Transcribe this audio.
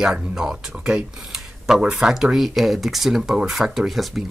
Are not, okay? Power Factory, DIgSILENT Power Factory has been